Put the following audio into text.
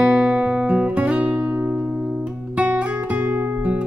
(no speech)